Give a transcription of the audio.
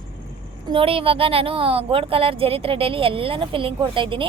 ನೋಡಿ, ಇವಾಗ ನಾನು ಗೋಲ್ಡ್ ಕಲರ್ ಜರಿ ಥ್ರೆಡಲ್ಲಿ ಎಲ್ಲನೂ ಫಿಲ್ಲಿಂಗ್ ಕೊಡ್ತಾ ಇದ್ದೀನಿ.